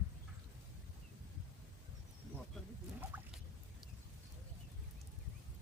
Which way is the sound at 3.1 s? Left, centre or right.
Centre.